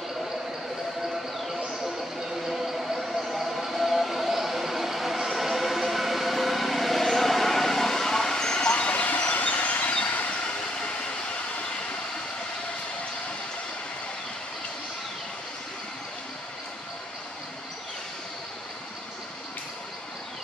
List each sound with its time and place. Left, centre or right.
2.4 s vehicle: centre; by 10.9 s left